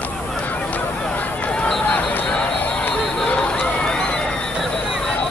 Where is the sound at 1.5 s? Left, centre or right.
Centre.